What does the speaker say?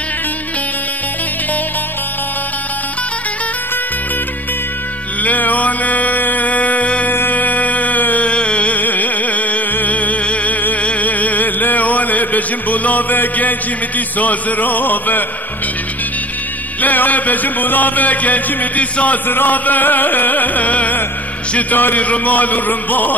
Leone Leone bejim bulave gencimi di sazrabe. Leone bejim bulave gencimi di sazrabe. Şitari rımalu rımba.